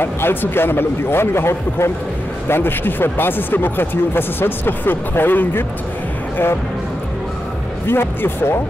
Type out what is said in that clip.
Allzu gerne mal um die Ohren gehaut bekommt. Dann das Stichwort Basisdemokratie und was es sonst noch für Keulen gibt. Wie habt ihr vor,